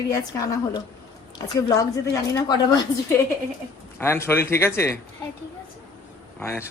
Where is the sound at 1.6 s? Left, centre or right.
Centre.